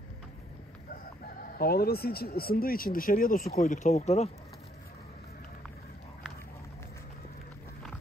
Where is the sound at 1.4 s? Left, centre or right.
Left.